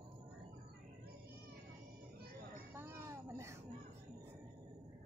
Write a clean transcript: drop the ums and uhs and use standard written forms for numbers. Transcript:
Papa,